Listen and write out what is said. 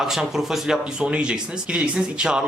Akşam kuru fasulye yaptıysa onu yiyeceksiniz. Gideceksiniz iki ağırlık.